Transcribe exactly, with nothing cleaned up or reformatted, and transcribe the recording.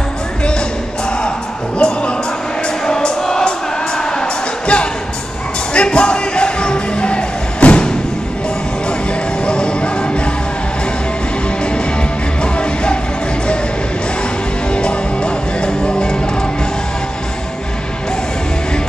Every day. I wanna rock and roll all night. You got it. And party every day. Wanna rock and roll all night. And party every day. I wanna rock and roll all night.